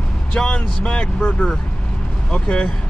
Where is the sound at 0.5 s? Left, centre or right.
Left.